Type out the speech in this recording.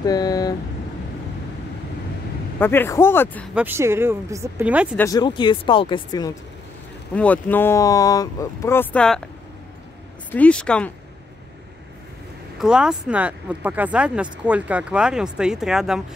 Во-первых, холод вообще, понимаете, даже руки с палкой стынут. Вот, но просто слишком классно вот показать, насколько аквариум стоит рядом.